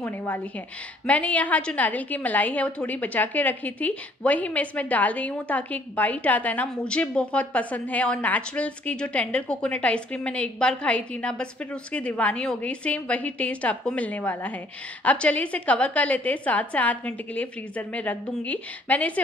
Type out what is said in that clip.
होने वाली है। मैंने यहाँ जो नारियल की मलाई है वो थोड़ी बचा के रखी थी, वही मैं इसमें डाल रही हूँ ताकि एक बाइट आता है ना, मुझे बहुत पसंद है। और नेचुरल्स की जो tender coconut ice cream मैंने एक बार खाई थी ना, बस फिर उसकी दीवानी हो गई। सेम वही टेस्ट आपको मिलने वाला है। अब चलिए इसे कवर कर लेते हैं, 7 से 8 घंटे के लिए फ्रीज़र में रख दूंगी। मैंने इसे